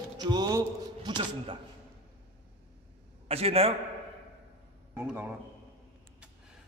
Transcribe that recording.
쭉 붙였습니다. 아시겠나요? 얼굴 나오나?